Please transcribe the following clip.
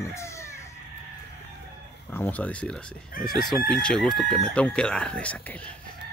Vamos a decir así. Ese es un pinche gusto que me tengo que dar, es aquel.